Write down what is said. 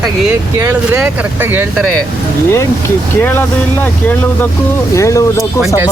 ಕೇಳಿದ್ರೆ ಕರೆಕ್ಟಾಗಿ ಹೇಳ್ತಾರೆ. ಏನ್ ಕೇಳೋದು ಇಲ್ಲ, ಕೇಳುವುದಕ್ಕೂ ಹೇಳುವುದಕ್ಕೂ. ಒಂದ್.